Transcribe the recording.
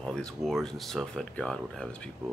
All these wars and stuff that God would have his people.